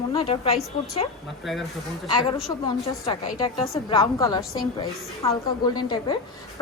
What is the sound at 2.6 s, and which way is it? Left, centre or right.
A woman's voice, centre.